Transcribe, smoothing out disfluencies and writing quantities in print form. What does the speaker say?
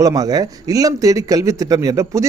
மூலமாக இல்லம் தேடி கல்வி திட்டம் என்ற புதிய